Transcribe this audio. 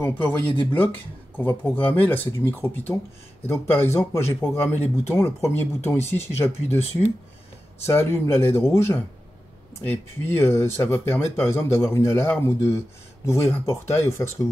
On peut envoyer des blocs qu'on va programmer. Là, c'est du MicroPython. Et donc, par exemple, moi, j'ai programmé les boutons. Le premier bouton ici, si j'appuie dessus, ça allume la LED rouge. Et puis, ça va permettre, par exemple, d'avoir une alarme ou d'ouvrir un portail ou faire ce que vous